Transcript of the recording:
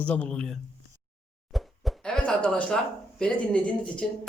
Bulunuyor. Evet arkadaşlar, beni dinlediğiniz için